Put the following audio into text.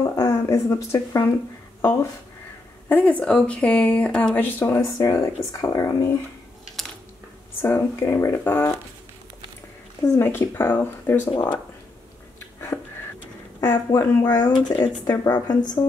Is lipstick from e.l.f. I think it's okay. I just don't necessarily like this color on me. So getting rid of that. This is my keep pile. There's a lot. I have Wet n Wild. It's their brow pencil.